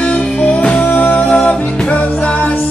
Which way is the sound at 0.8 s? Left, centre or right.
Left.